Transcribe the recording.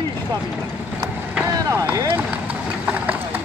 Era ele.